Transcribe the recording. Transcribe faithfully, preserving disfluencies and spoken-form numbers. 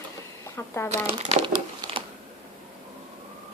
Hatta ben.